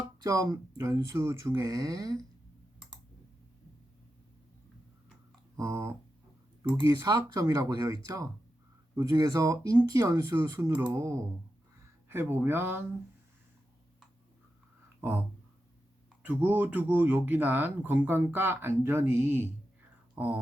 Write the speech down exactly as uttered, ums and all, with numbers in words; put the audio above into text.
학점 연수 중에 어, 여기 사학점이라고 되어 있죠. 요 중에서 인기 연수 순으로 해보면 어, 두고두고 요긴한 건강과 안전이 어,